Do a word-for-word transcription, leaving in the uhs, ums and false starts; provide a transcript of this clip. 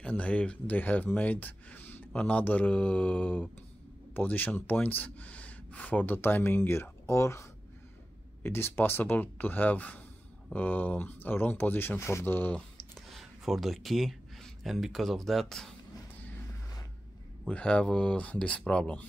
And they, they have made another uh, position points for the timing gear. Or it is possible to have uh, a wrong position for the for the key, and because of that we have uh, this problem.